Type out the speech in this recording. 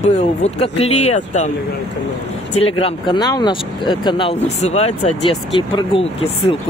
Был, вот как летом. Телеграм-канал, наш канал называется «Одесские прогулки». Ссылку.